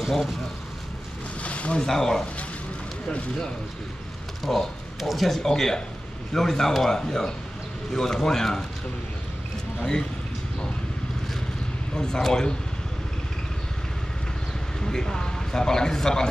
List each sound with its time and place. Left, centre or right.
0.0 s speech: centre
1.4 s boat: left
1.8 s a man's voice: centre
4.4 s a man's voice: centre
11.9 s a man's voice: centre
14.8 s a man's voice: centre